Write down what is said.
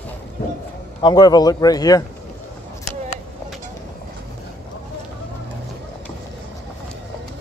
I'm going to have a look right here.